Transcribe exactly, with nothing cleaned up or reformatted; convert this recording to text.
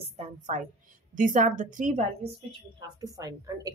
Than five. These are the three values which we have to find. And